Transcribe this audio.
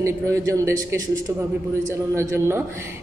প্রয়োজন দেশকে সুষ্ঠুভাবে পরিচালনার জন্য।